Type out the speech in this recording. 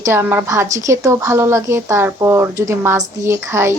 এটা আমার ভাজি খেতেও ভালো লাগে, তারপর যদি মাছ দিয়ে খাই।